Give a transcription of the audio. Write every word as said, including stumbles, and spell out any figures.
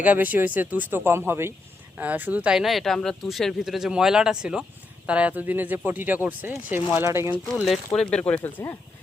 জায়গা বেশি হয়েছে, তুষ তো কম হবেই। শুধু তাই নয়, এটা আমরা তুষের ভিতরে যে ময়লাটা ছিল, তারা এতদিনে যে পটিটা করছে সেই ময়লাটা কিন্তু লেট করে বের করে ফেলছে। হ্যাঁ।